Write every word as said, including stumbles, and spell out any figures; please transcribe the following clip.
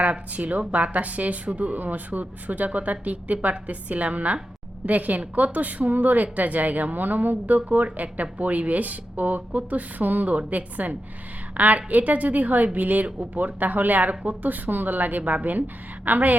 খারাপ ছিল, বাতাসে শুধু সোজা কথা টিকতে পারতেছিলাম না। দেখেন কত সুন্দর একটা জায়গা, মনোমুগ্ধকর একটা পরিবেশ ও কত সুন্দর দেখছেন। আর এটা যদি হয় বিলের উপর তাহলে আর কত সুন্দর লাগে ভাবেন। আমরা।